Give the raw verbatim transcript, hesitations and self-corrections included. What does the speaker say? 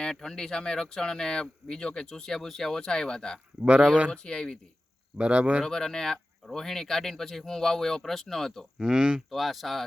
ઠંડી સામે રક્ષણ અને બીજો કે ચૂસિયા બુસિયા ઓછા આવ્યા હતા. બરાબર. ઈયળ ઓછી આવી હતી. બરાબર. બરોબર. અને આ રોહિણી કાઢીને પછી હું વાવું એવો પ્રશ્ન હતો. હમ. તો આ સા-